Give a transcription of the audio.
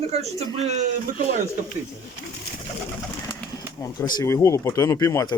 Вони кажуть, що це миколаївська птиця. Он красивий голуб, ото, ну піймати.